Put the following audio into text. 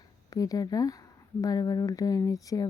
পিঠাটা বারে বারে উল্টে নিচ্ছি।